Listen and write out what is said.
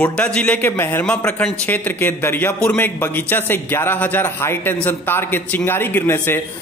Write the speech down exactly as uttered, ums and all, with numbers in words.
गोड्डा जिले के मेहरमा प्रखंड क्षेत्र के दरियापुर में एक बगीचा से ग्यारह हजार हाई टेंशन तार के चिंगारी गिरने से।